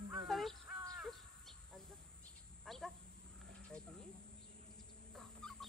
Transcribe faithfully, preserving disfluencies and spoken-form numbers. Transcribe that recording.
서리. 앉아. 앉아. Ready. Go.